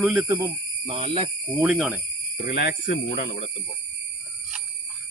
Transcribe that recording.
എത്തുമ്പം നല്ല കൂളിംഗ് ആണ്, റിലാക്സ് മൂഡാണ് ഇവിടെ എത്തുമ്പോൾ.